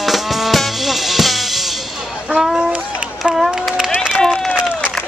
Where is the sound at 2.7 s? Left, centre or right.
Right.